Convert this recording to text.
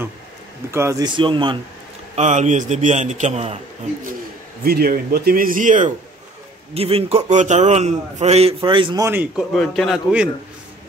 Because this young man always the behind the camera videoing. But him is here giving Cuthbert a run for his money. Cuthbert cannot win.